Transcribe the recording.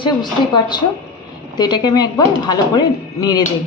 বুঝতেই পারছো। তো এটাকে আমি একবার ভালো করে নেড়ে দেখব।